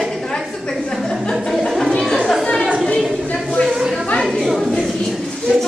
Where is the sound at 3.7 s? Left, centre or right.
Centre.